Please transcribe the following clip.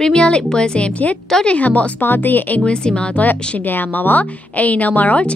Premier League ပွဲစဉ်အဖြစ် Tottenham Hotspur ရဲ့အိမ်ကွင်းစီမှာသွားရောက်ယှဉ်ပြိုင်ရမှာပါ။အဲဒီနောက်မှာတော့